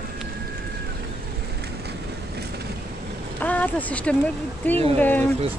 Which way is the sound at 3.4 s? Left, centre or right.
Centre.